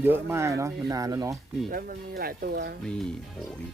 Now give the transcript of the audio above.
เยอะมากเนาะมันนานแล้วเนาะนี่ แล้วมันมีหลายตัว นี่โหนี่